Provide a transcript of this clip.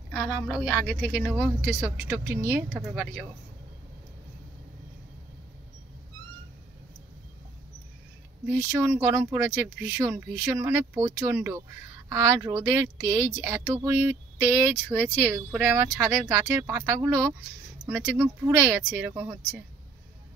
আর আমরা ওই আগে থেকে নেবো হচ্ছে সবজি টবজি নিয়ে তারপর বাড়ি যাবো। ভীষণ গরম পড়েছে, ভীষণ ভীষণ মানে প্রচণ্ড। আর রোদের তেজ এত তেজ হয়েছে, উপরে আমার ছাদের গাছের পাতাগুলো মনে হচ্ছে একদম পুড়ে গেছে, এরকম হচ্ছে।